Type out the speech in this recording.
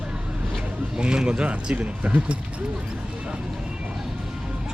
먹는 건 잘 안 찍으니까.